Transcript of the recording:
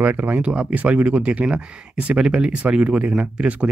Provide करवाई हैं, तो आप इस वाली वीडियो को देख लेना। इससे पहले पहले इस वाली वीडियो को देखना, फिर इसको।